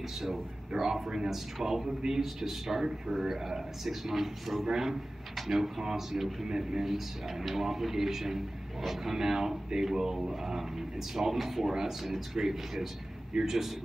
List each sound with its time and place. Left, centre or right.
0.7 s a man's voice: centre
6.9 s a man's voice: centre
9.1 s a man's voice: centre